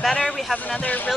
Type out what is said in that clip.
Better. We have another really